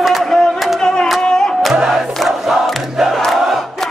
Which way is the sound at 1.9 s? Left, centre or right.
Centre.